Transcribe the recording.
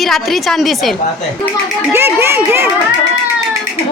रात्री छान दिसेल. घे घे घे.